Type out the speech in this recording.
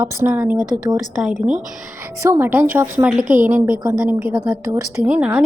ಚಾಪ್ಸ್ನ ನಾನಿವತ್ತು ತೋರಿಸ್ತಾ ಇದ್ದೀನಿ. So mutton chops ಮಾಡಲಿಕ್ಕೆ ಏನೇನು ಬೇಕು ಅಂತ ನಿಮ್ಗೆ ಇವಾಗ ತೋರಿಸ್ತೀನಿ ನಾನು.